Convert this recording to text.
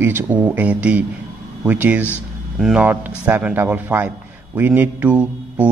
is OAT, which is not 755. We need to put